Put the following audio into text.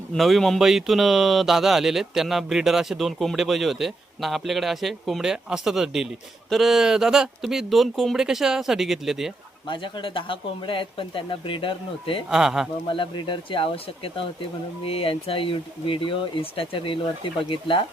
नवी मुंबईतून दादा आलेले आहेत. त्यांना ब्रीडर असे दोन कोंबडे पाहिजे होते ना. आपल्याकडे असे कोंबडे असतातच डेली. तर दादा, तुम्ही दोन कोंबडे कशासाठी घेतले ते? माझ्याकडे 10 कोंबड्या आहेत, पण त्यांना ब्रीडर नव्हते. हा हा मग मला ब्रीडरची आवश्यकता होती, म्हणून मी यांचा व्हिडिओ इन्स्टाच्या रीलवरती बघितला.